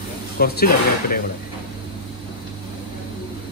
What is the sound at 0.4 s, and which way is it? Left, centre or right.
Speech, left.